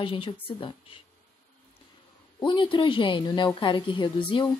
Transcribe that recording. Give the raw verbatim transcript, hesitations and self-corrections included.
Agente oxidante. O nitrogênio, né, o cara que reduziu,